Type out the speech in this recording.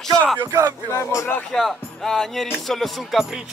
Cambio, cambio. Una hemorragia a Ñeri solo es un capricho.